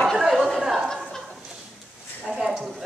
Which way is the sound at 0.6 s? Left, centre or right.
Centre.